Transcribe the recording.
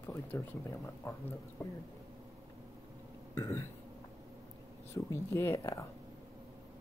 I felt like there was something on my arm that was weird. So yeah.